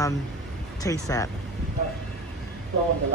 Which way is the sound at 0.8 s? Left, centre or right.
Centre.